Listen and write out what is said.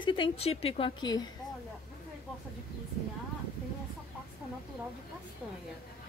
O que tem típico aqui? Olha, você gosta de cozinhar, tem essa pasta natural de castanha.